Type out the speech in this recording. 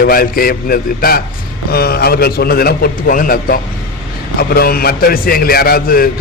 வாழ்க்கை அப்படின்னு எடுத்துக்கிட்டால் அவர்கள் சொன்னதெல்லாம் பொறுத்துக்குவாங்கன்னு அர்த்தம். அப்புறம் மற்ற விஷயங்கள் யாராவது